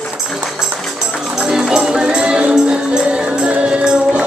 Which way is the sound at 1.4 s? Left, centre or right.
Centre.